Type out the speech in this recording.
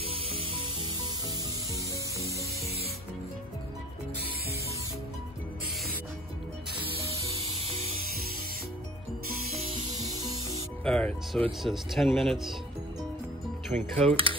All right, so it says 10 minutes between coats.